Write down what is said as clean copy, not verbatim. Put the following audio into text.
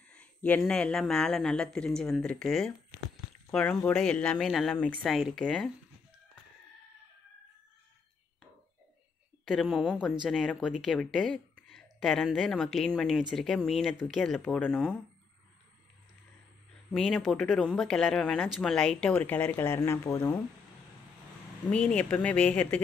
எண்ணெய் எல்லாம் மேலே நல்லா திரிஞ்சு வந்திருக்கு. குழம்போட எல்லாமே நல்லா மிக்ஸ் ஆகிருக்கு. திரும்பவும் கொஞ்சம் நேரம் கொதிக்க விட்டு திறந்து நம்ம க்ளீன் பண்ணி வச்சுருக்க மீனை தூக்கி அதில் போடணும். மீனை போட்டுட்டு ரொம்ப கிளற வேணாம், சும்மா லைட்டாக ஒரு கிளறு கிளறுனா போதும். மீன் எப்போவுமே வேகிறதுக்கு.